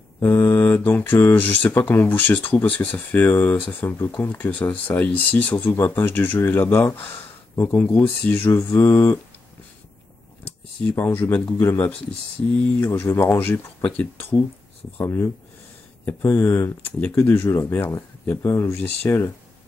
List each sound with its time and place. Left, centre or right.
0.2 s speech: left
8.5 s mantra: left
11.0 s speech: left
15.0 s mantra: left
17.2 s speech: left
18.2 s speech: left
18.5 s mantra: left